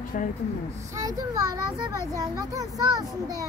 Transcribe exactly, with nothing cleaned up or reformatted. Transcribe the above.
Şəhidim var. Şəhidim var Azərbaycan, vətən sağ olsun deyə.